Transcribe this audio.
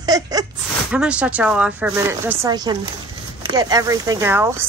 I'm going to shut you all off for a minute just so I can get everything else.